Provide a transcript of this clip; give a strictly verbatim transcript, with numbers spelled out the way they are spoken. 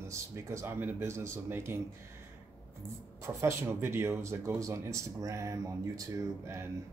Because I'm in the business of making professional videos that goes on Instagram, on YouTube, and